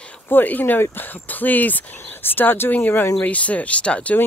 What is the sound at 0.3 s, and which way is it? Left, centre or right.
Speech, left.